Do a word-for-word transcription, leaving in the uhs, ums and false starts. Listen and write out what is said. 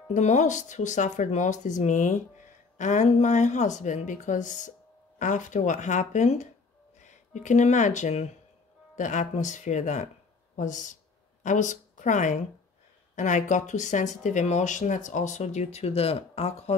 The most who suffered most is me and my husband, because after what happened, you can imagine the atmosphere that was. I was crying and I got too sensitive emotion. That's also due to the alcohol.